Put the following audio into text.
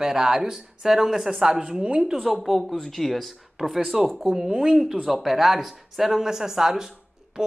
Operários, serão necessários muitos ou poucos dias? Professor, com muitos operários serão necessários